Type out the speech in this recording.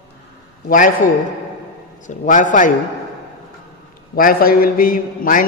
Y4, so Y5 will be minus.